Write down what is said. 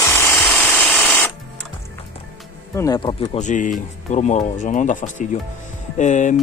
Non è proprio così rumoroso, non dà fastidio.